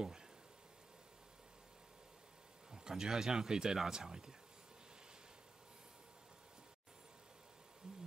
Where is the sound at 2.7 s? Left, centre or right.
Centre.